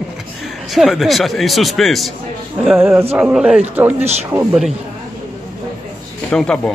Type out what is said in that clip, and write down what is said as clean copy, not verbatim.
Você vai deixar em suspense? É só o leitor descobrir. Então tá bom.